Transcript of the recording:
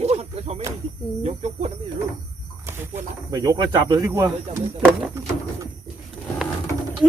ก็ชอบไม่มียกขวดนะไม่รู้ ยกขวดนะ ไม่ยกแล้วจับเลยดีกว่า เลยจับเลยจับเลย